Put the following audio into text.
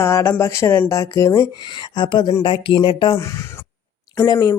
നാടൻ ഭക്ഷണം ഉണ്ടാക്കുകയെന്ന്. അപ്പോൾ അതുണ്ടാക്കീന് കേട്ടോ. പിന്നെ മീൻ.